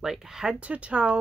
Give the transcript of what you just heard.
Like head to toe.